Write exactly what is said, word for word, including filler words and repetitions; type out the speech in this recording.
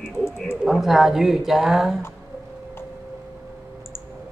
Bắn xa dữ vậy cha.